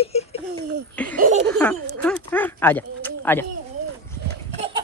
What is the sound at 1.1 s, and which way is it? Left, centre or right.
Laughter, right.